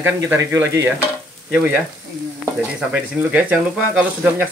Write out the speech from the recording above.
Kan kita review lagi ya. Ya Bu ya. Jadi sampai di sini dulu guys. Jangan lupa kalau sudah menyaksikan.